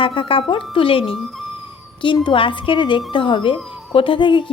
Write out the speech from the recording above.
রাখা কাপড় তুলে নিই। কিন্তু আজকের দেখতে হবে কোথা থেকে।